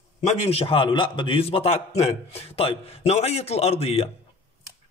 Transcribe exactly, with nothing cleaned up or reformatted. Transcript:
ما بيمشي حاله، لا بده يزبط على اثنين. طيب نوعية الأرضية.